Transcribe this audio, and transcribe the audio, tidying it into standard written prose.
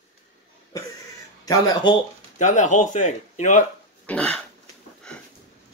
Down that whole thing. You know what?